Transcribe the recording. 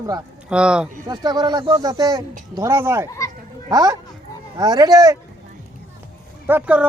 আমরা হ্যাঁ, চেষ্টা করা লাগবো যাতে ধরা যায়। হ্যাঁ হ্যাঁ, রেডি, পেট কর।